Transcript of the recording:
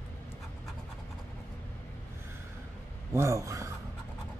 Wow.